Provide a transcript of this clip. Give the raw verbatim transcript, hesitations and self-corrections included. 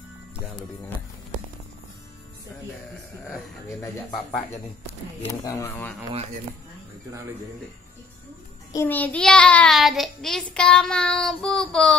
Jangan lu dingin. Ini ajak bapak jadi. Ini kan mak-mak jadi. Itu nak lebih deh. Ini dia Dek Diska mau bubo.